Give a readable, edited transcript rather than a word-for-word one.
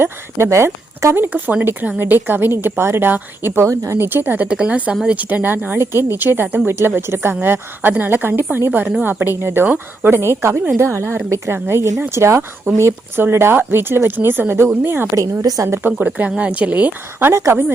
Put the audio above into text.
நம்ம கவினுக்கு ஃபோன் அடிக்கிறாங்க. டே கவின், இங்கே பாருடா, இப்போ நான் நிச்சயதார்த்தத்துக்கெல்லாம் சம்மதிச்சிட்டேன்டா, நாளைக்கு நிச்சயதார்த்தம் வீட்டில் வச்சிருக்காங்க, அதனால கண்டிப்பா நீ வரணும் அப்படின்னதும் உடனே கவின் வந்து அழ ஆரம்பிக்கிறாங்க. என்னாச்சுடா, உண்மையை சொல்லுடா, வீட்டில் வச்சு நீ சொன்னது உண்மையா அப்படின்னு ஒரு சந்தர்ப்பம் கொடுக்குறாங்க அஞ்சலி. ஆனால் கவின்.